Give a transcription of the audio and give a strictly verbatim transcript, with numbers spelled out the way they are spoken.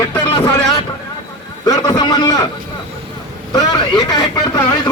हेक्टरला साडेआठ जर तसं म्हणलं तर एका हेक्टरचा अडीच.